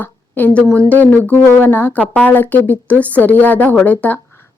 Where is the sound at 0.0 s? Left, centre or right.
Left.